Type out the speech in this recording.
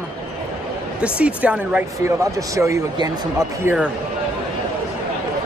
The seats down in right field, I'll just show you again from up here.